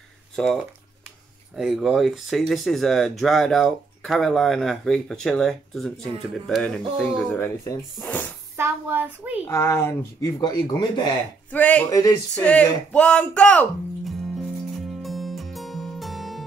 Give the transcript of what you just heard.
So there you go. You can see this is a dried out Carolina Reaper chili. Doesn't seem to be burning the fingers or anything. Sour sweet. And you've got your gummy bear. 3, But it is 2, 1, go!